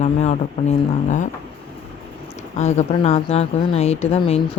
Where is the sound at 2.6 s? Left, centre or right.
Left.